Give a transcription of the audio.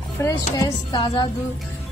Fresh fresh ताज़ा दूध।